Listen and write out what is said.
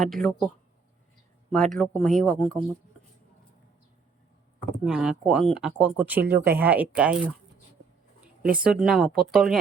Mahadlok ko. Mahadlok ko mahiwa akong kamot. Nya ako ang kutsilyo kay hait kaayo. Lisod na maputol niya.